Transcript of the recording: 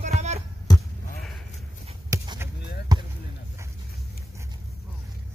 बराबर।